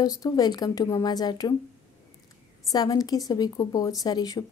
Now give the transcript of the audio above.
दोस्तों, welcome to Mama's art room. सावन की सभी को बहुत सारी।